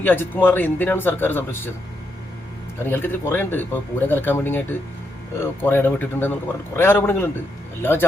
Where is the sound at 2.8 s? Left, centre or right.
Centre.